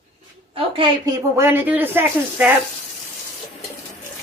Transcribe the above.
Okay, people, we're going to do the second step.